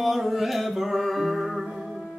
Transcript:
Forever.